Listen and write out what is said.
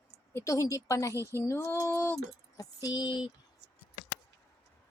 Ito hindi pa nahihinog kasi.